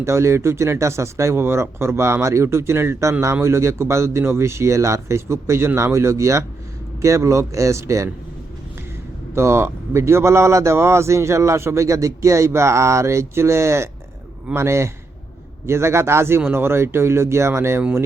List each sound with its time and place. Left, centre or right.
0.0 s speech: right
9.3 s speech: right